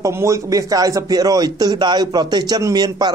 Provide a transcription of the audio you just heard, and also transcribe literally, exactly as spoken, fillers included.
ប្រាំមួយក្បៀសកៅសិបភាគរយ ទិសដៅប្រទេសចិនមានប